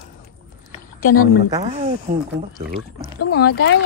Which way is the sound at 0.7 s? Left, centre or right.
Left.